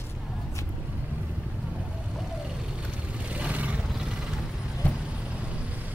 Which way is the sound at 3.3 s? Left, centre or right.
Centre.